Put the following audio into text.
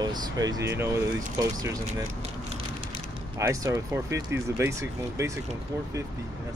It's crazy, you know, with these posters, and then I start with 450 is the basic, most basic one, 450.